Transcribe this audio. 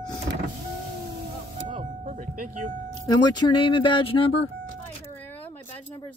Oh, perfect. Thank you. And what's your name and badge number? Hi, Herrera. My badge number is